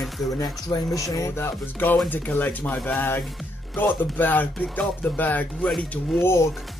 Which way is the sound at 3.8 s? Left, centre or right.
Left.